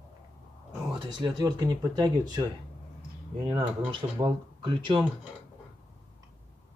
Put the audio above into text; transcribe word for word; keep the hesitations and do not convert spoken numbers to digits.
Вот, если отвертка не подтягивает, все, ее не надо, потому что бол- ключом.